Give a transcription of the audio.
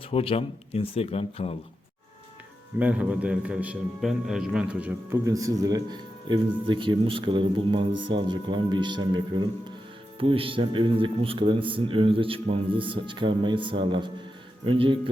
Hocam Instagram kanalı. Merhaba değerli kardeşlerim, ben Ercüment Hoca. Bugün sizlere evinizdeki muskaları bulmanızı sağlayacak olan bir işlem yapıyorum. Bu işlem evinizdeki muskaların sizin önünüze çıkmanızı çıkarmayı sağlar. Öncelikle